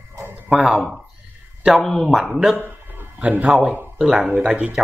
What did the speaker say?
Hoa hồng trong mảnh đất hình thoi, tức là người ta chỉ trồng.